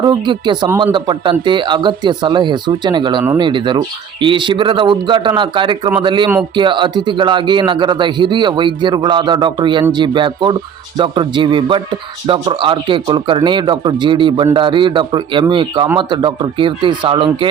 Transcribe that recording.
ಆರೋಗ್ಯಕ್ಕೆ ಸಂಬಂಧಪಟ್ಟಂತೆ ಅಗತ್ಯ ಸಲಹೆ ಸೂಚನೆಗಳನ್ನು ನೀಡಿದರು. ಈ ಶಿಬಿರದ ಉದ್ಘಾಟನಾ ಕಾರ್ಯಕ್ರಮದಲ್ಲಿ ಮುಖ್ಯ ಅತಿಥಿಗಳಾಗಿ ನಗರದ ಹಿರಿಯ ವೈದ್ಯರುಗಳಾದ doctor NG Byakod, doctor GV Bhat, doctor RK Kulkarni, doctor GD Bhandari, doctor MV Kamath, doctor Keerthi Salunke.